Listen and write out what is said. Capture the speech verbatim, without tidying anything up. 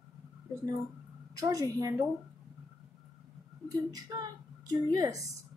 There's no charging handle. You can try to do this.